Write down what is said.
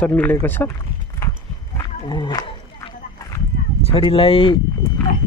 मिलेको छ। छोरीलाई।